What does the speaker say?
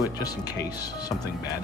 It just in case something bad.